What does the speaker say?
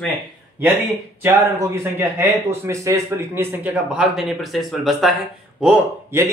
यदि 4 अंकों की संख्या है तो उसमें शेषफल इतनी संख्या का भाग देने पर शेषफल बचता है। वो यदि।